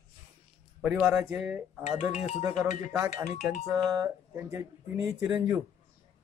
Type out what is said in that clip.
परिवाराचे आदरणीय सुधाकररावजी टाक आणि त्यांचे तिन्ही चिरंजीव.